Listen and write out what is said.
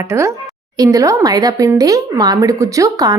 ఇందులో మైదా పిండి, మామిడి గుజ్జు, కార్న్.